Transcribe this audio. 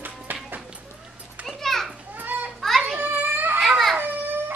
Audrey. Emma.